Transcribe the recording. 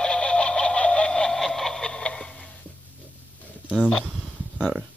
Här.